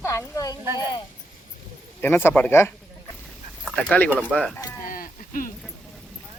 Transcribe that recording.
என்ன சாப்பாடுக்கா? தக்காளி குழம்பா?